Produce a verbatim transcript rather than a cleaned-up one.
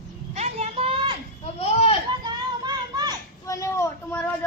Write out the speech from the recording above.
એ lemon. બોલ. મને auto મારવા.